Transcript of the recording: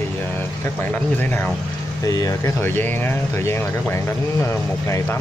Thì các bạn đánh như thế nào? Thì cái thời gian á, thời gian là các bạn đánh một ngày 8.